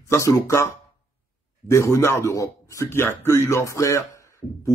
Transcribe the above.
Ça, c'est le cas des renards d'Europe, ceux qui accueillent leurs frères.